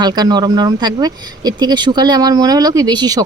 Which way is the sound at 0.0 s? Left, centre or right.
Centre.